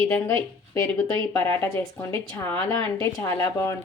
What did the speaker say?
ఈ విధంగా పెరుగుతో ఈ పరాటా చేసుకోండి, చాలా అంటే చాలా బాగుంటుంది.